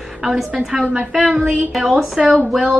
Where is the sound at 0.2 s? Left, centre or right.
Centre.